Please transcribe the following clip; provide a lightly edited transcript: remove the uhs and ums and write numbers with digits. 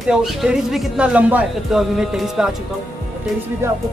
तो टेरिस भी कितना लंबा है। तो अभी मैं टेरिस पे आ चुका हूँ और टेरिस भी आपको।